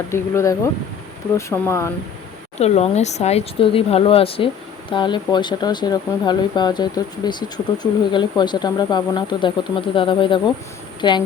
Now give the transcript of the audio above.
হাড্ডিগুলো দেখো পুরো সমান। তো লংয়ের সাইজ যদি ভালো আসে তাহলে পয়সাটাও সেরকমই ভালোই পাওয়া যায়। তো বেশি ছোটো চুল হয়ে গেলে পয়সাটা আমরা পাবো না। তো দেখো তোমাদের দাদাভাই দেখো ক্র্যাঙ্ক।